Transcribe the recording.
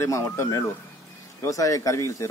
மாவட்டம் மேலூர் விவசாய கருவிகள்.